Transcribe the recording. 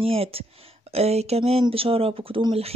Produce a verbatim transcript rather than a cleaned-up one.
آه كمان بشارة بقدوم الخير.